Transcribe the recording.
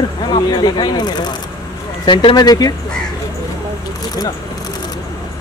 Ma'am आपने देखा ही नहीं मेरे पास। सेंटर में देखिए।